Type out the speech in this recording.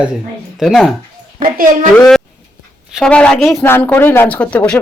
আছে, তাই না? সবার আগেই স্নান করে লাঞ্চ করতে বসে।